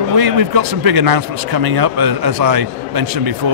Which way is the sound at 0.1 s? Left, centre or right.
Right.